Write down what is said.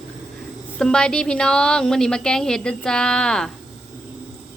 สำบายดีพี่น้อง มื้อนี้มาแกงเห็ดเด้อจ้า.